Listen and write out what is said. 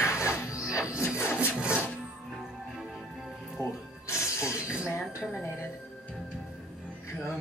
Hold it. Hold it. Command terminated. Come.